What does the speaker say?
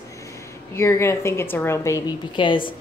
You're going to think it's a real baby because